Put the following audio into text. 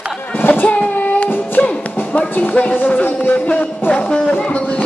Attention! Marching place. 2, 3, 4.